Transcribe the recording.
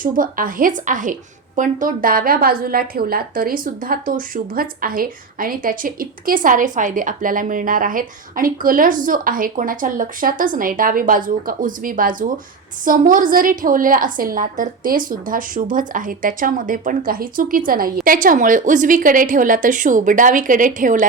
शुभ आहेच आहे, पण तो डाव्या बाजूला ठेवला तरीसुद्धा तो शुभच आहे आणि त्याचे इतके सारे फायदे आपल्याला मिळणार आहेत. आणि कलश जो आहे कोणाच्या लक्षातच नाही, डावी बाजू का उजवी बाजू, समोर जरी ठेवलेला असेल ना तर ते सुद्धा शुभच आहे, त्याच्यामध्ये पण काही चुकीचं नाही. त्याच्यामुळे उजवीकडे ठेवला तर शुभ, डावीकडे ठेवला.